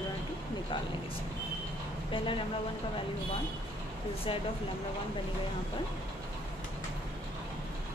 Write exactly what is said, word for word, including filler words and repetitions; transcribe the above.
To निकाल लेंगे इसमें। पहला लैम्डा वन का वैल्यू वन, तो Z of lambda one बनेगा यहाँ पर।